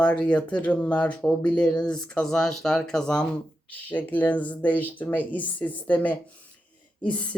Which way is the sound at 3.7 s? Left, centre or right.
Left.